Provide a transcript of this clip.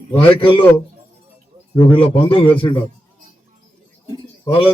రాయికల్లో వీళ్ళ బంధువు కలిసిండారు. వాళ్ళ.